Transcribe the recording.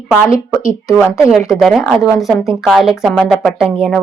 Polyp ಇತ್ತು ಅಂತ ಹೇಳ್ತಿದ್ದಾರೆ. ಅದು ಒಂದು ಸಮಥಿಂಗ್ ಕಾಯಿಲೆಗೆ ಸಂಬಂಧಪಟ್ಟಂಗೆ ಏನೋ.